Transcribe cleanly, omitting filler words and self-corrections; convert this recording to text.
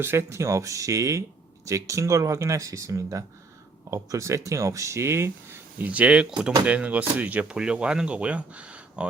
세팅 없이 이제 킨 걸 확인할 수 있습니다. 어플 세팅 없이 이제 구동되는 것을 이제 보려고 하는 거고요.